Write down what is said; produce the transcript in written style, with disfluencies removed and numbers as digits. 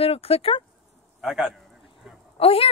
Little clicker? I got. Oh, here.